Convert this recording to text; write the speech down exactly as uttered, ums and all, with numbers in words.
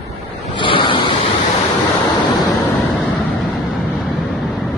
(no speech)